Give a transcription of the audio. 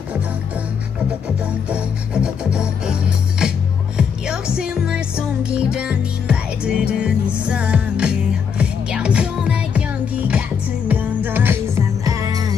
욕심을 숨기려니 말들은 이상해. 겸손한 연기 같은 건 더 이상.